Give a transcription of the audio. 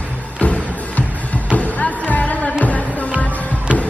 That's right, I love you guys so much.